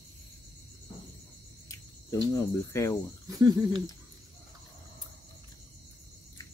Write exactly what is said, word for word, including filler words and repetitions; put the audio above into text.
Trứng nó bị pheo rồi.